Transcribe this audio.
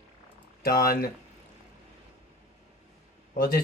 Done. We'll just